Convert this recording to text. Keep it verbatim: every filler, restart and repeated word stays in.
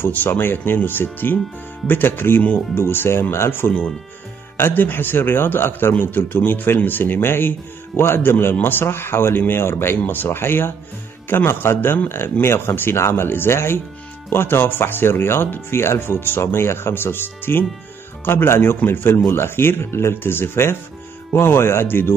وتسعمائة واثنين وستين بتكريمه بوسام الفنون. قدم حسين رياض أكثر من ثلاثمائة فيلم سينمائي، وقدم للمسرح حوالي مئة وأربعين مسرحية، كما قدم مئة وخمسين عمل إذاعي. وتوفى حسين رياض في ألف وتسعمائة وخمسة وستين قبل أن يكمل فيلمه الأخير ليلة الزفاف، وهو يؤدي دور.